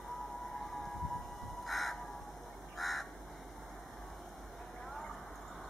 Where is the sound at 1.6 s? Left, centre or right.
Centre.